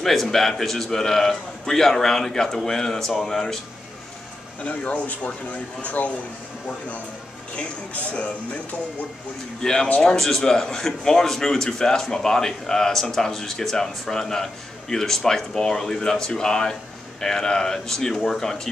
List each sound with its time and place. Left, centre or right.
0.0 s a man's voice: centre
4.6 s speech: left
7.5 s speech: left
9.6 s a man's voice: centre